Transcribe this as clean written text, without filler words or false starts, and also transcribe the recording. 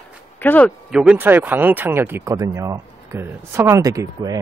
그래서 요 근처에 광흥창역이 있거든요. 그 서강대교 입구에.